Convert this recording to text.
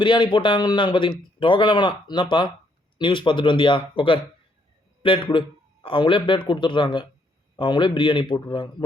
பிரியாணி போட்டாங்கன்னாங்க பார்த்தீங்க, ரோகலை வேணாம், என்னப்பா நியூஸ் பார்த்துட்டு வந்தியா, உக்கார், பிளேட் கொடு. அவங்களே பிளேட் கொடுத்துட்றாங்க, அவங்களே பிரியாணி போட்டுடுறாங்க.